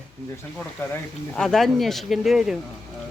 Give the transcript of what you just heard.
Injection കൊടുക്കാനായിട്ടില്ല. അത് അന്വേഷിക്കേണ്ടി വരും.